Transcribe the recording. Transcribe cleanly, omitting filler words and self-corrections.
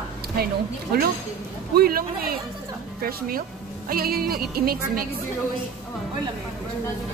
I know. Hello? Uy, lang ni fresh milk. Ay, ay, ay, ay, i-mix, mix.